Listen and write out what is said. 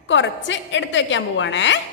കുറച്ച് എടുത്തു വെക്കാൻ പോവാണേ.